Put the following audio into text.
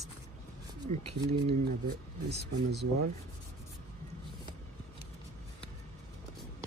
I'm cleaning a bit this one as well.